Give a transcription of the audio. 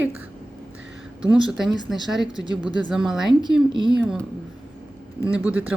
Тому що тенісний шарик тоді буде замаленьким і не буде тримати.